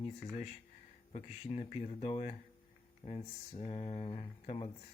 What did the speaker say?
Zejść w jakieś inne pierdoły, więc temat.